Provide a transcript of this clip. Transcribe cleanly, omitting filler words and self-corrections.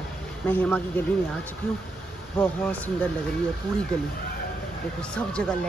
मैं हेमा की गली में आ चुकी हूँ, बहुत सुंदर लग रही है पूरी गली। देखो सब जगह।